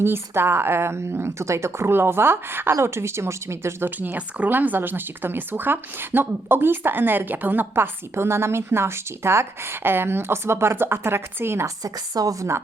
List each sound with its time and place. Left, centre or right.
0.0 s a woman's voice: right
1.9 s a woman's voice: right
3.8 s speech: right
11.6 s speech: right